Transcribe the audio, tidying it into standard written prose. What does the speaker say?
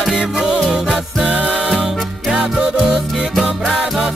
Divulgação. E a todos que comprar nossa.